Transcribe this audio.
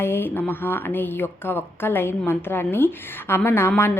నమః అనే ఈ యొక్క ఒక్క లైన్ మంత్రాన్ని అమ్మ నామాన్ని.